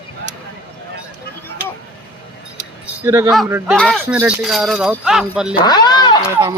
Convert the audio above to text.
ఇరగంరెడ్డి లక్ష్మీరెడ్డి గారు, రౌత్ ఖాన్పల్లి.